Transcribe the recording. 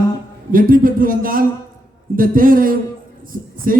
வெற்றி பெற்று வந்தால் இந்த தேரை.